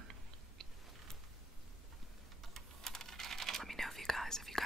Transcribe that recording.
Let me know if you guys.